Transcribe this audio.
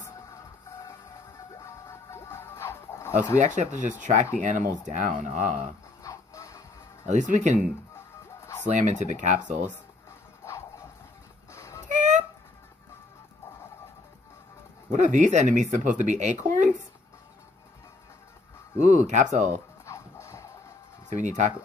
Oh, so we actually have to just track the animals down. Ah. At least we can slam into the capsules. What are these enemies supposed to be? Acorns? Ooh, capsule. So we need taco.